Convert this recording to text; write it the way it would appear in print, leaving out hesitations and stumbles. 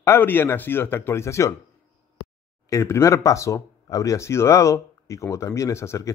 Habría nacido esta actualización. El primer paso habría sido dado, y como también les acerqué.